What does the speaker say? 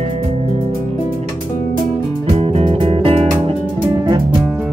(no speech)